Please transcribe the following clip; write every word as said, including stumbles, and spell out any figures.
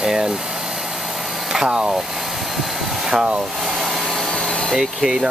And pow, pow, A K nine.